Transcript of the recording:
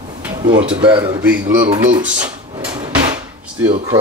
You want the batter to be a little loose. Still crunchy.